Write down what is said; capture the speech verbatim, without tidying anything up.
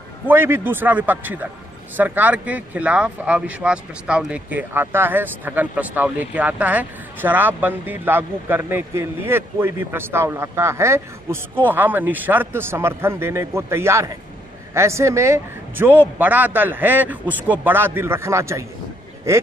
कोई भी दूसरा विपक्षी दल सरकार के खिलाफ अविश्वास प्रस्ताव लेके आता है, स्थगन प्रस्ताव लेके आता है, शराबबंदी लागू करने के लिए कोई भी प्रस्ताव लाता है, उसको हम निशर्त समर्थन देने को तैयार हैं। ऐसे में जो बड़ा दल है उसको बड़ा दिल रखना चाहिए। एक।